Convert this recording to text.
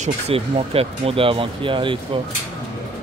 Sok szép makett modell van kiállítva.